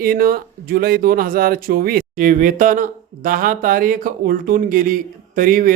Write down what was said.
In जुलै 2024 चे वेतन 10 तारीख उलटून गेली तरी.